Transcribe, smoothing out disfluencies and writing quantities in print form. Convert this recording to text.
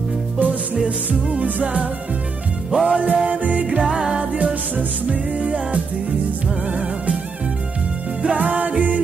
Poslije suza voljeni grad još se smijati zna. Dragi.